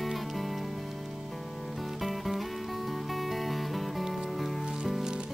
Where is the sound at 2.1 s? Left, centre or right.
Centre.